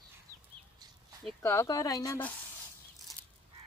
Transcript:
اک آہ گھر آ ایہناں دا۔